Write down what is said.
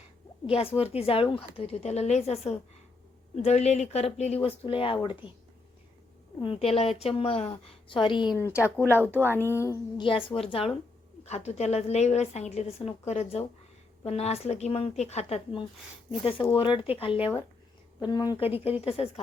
गॅसवरती जाळून खातो तो. त्याला लयच असं जळलेली करपलेली वस्तू लय आवडते. त्याला चाकू लावतो आणि गॅसवर जाळून खातो. त्याला लय वेळेस सांगितले तसं नको करत जाऊ, पण असलं की मग ते खातात. मग मी तसं ओरडते खाल्ल्यावर, पण मग कधी कधी तसंच खातो.